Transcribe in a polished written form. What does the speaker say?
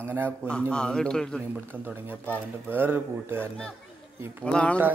അങ്ങനെ ആ കുഞ്ഞ് വീണ്ടും മീൻപിടുത്തം തുടങ്ങിയപ്പോൾ അവന്റെ വേറൊരു കൂട്ടുകാരന് ഈ പൂട്ട.